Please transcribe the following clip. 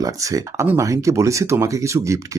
লাগছে। আমি মাহিনকে বলেছি তোমাকে কিছু গিফট।